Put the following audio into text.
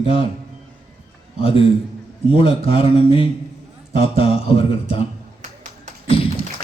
என்றால் அது மூல காரணமே தாத்தா அவர்கள்தான்.